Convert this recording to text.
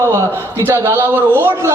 तिच्या गालावर ओठ.